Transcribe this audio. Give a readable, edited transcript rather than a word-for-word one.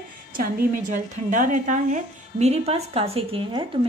चांदी में जल ठंडा रहता है। मेरे पास कांसे के हैं तो मैं।